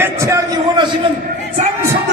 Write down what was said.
해체하기 원하시는 쌍손.